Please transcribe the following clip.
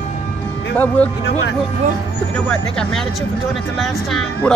But we'll, You know what? They got mad at you for doing it the last time. What?